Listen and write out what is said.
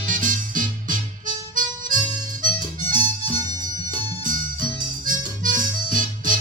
(no speech)